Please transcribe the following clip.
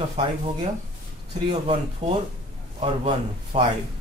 5 हो गया, 3 और 1 4 और 1 5।